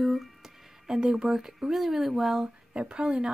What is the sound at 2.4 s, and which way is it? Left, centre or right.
Speech, right.